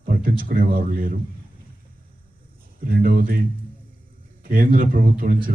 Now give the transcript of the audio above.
పట్టించుకునేవారు లేరు. రెండవది, కేంద్ర ప్రభుత్వం నుంచి.